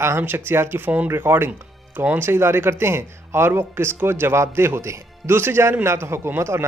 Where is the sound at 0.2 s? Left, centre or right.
Right.